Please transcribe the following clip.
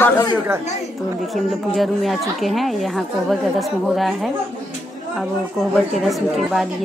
तो देखिए हम लोग पूजा रूम में आ चुके हैं। यहाँ कोहबर का रस्म हो रहा है। अब कोहबर के रस्म के बाद ये।